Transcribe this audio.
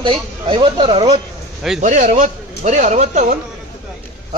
5, 56, 60, ಬರೀ 60, ಬರೀ 61.